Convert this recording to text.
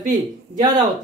भी ज्यादा होती।